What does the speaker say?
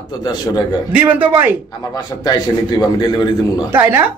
তো 150 টাকা দিবেন তো ভাই? আমার বাসাতে আইসে নিতে, আমি ডেলিভারি দিব না। তাই না?